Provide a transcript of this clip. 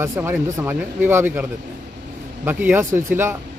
से हमारे हिंदू समाज में विवाह भी कर देते हैं। बाकी यह सिलसिला।